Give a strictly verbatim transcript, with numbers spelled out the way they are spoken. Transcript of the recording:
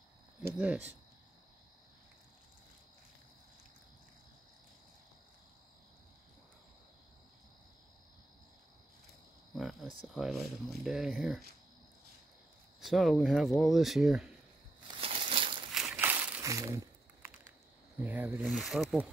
Look at this. Wow, that's the highlight of my day here. So we have all this here, and then we have it in the purple.